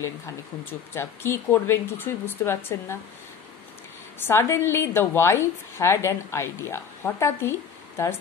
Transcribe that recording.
খানিকক্ষণ চুপচাপ, কি করবেন কিছুই বুঝতে পারছেন না। Suddenly the wife had an idea. হঠাৎই তার